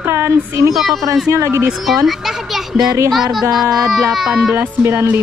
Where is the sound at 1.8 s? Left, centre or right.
Centre.